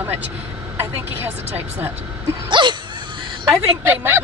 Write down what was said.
Much. I think he has a type set. I think they might.